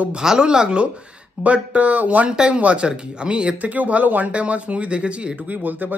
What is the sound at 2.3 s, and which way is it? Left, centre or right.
A man's voice, centre.